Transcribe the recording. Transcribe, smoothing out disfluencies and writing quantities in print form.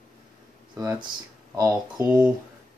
So that's all cool.